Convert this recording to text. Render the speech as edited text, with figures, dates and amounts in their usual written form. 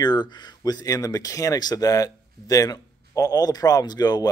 Within the mechanics of that, then all the problems go away.